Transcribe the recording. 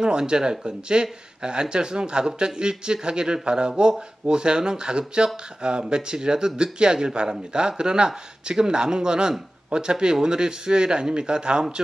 언제 할 건지, 안철수는 가급적 일찍 하기를 바라고 오세훈은 가급적 며칠이라도 늦게 하길 바랍니다. 그러나 지금 남은 거는 어차피 오늘이 수요일 아닙니까? 다음 주.